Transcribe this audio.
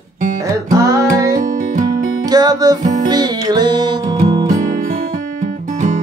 And I got the feeling.